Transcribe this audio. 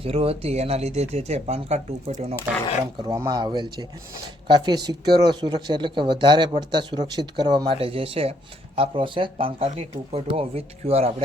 જરૂર હતી. એના લીધે જે છે પાન કાર્ડ 2.0નો કાર્યક્રમ કરવામાં આવેલ છે. કાફી સિક્યોર, સુરક્ષા, એટલે કે વધારે પડતા સુરક્ષિત કરવા માટે જે છે આ પ્રોસેસ પાન કાર્ડની 2.0 વિથ ક્યુઆર આપણે.